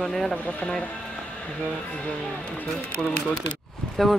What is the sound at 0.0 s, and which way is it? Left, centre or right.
Speech, centre.